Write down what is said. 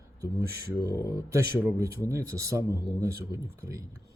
Тому що те, що роблять вони, це саме головне сьогодні в країні.